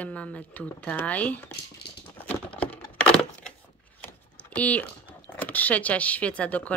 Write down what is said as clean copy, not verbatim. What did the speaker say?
Mamy tutaj. I trzecia świeca do